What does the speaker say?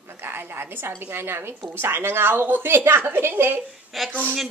Mag-aalaga. Sabi nga namin, pusa na nga kukunin namin eh. Eh kung